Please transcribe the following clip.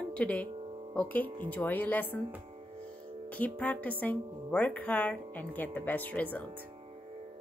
Today. Okay, enjoy your lesson. Keep practicing, work hard, and get the best result.